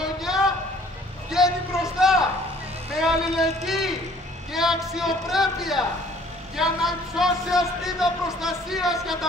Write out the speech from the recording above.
Χρονιά βγαίνει μπροστά με αλληλεγγύη και αξιοπρέπεια για να υψώσει ασπίδα προστασίας για τα